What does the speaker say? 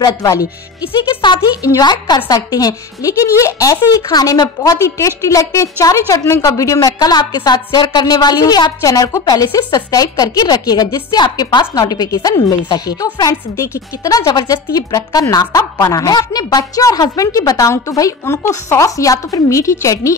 व्रत वाली, किसी के साथ ही एंजॉय कर सकते हैं। लेकिन ये ऐसे ही खाने में बहुत ही टेस्टी लगते हैं। चारों चटनी का वीडियो मैं कल आपके साथ शेयर करने वाली हूँ, आप चैनल को पहले से सब्सक्राइब करके रखिएगा जिससे आपके पास नोटिफिकेशन मिल सके। तो फ्रेंड्स देखिए कितना जबरदस्त ये व्रत का नाश्ता बना है। मैं अपने बच्चे और हस्बैंड की बताऊं तो भाई उनको सॉस या तो फिर मीठी चटनी।